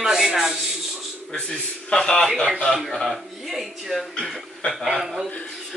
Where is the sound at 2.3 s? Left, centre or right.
Centre.